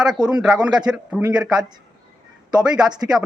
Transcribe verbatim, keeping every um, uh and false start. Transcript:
আপনারা করুন ড্রাগন গাছের প্রুনিংয়ের কাজ, তবেই গাছ থেকে।